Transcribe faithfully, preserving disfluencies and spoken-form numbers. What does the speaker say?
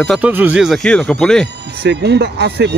Você tá todos os dias aqui no Campolim? De segunda a segunda.